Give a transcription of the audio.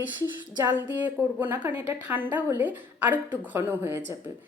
বেশি জাল দিয়ে করব না, কারণ এটা ঠান্ডা হলে আর একটু ঘন হয়ে যাবে।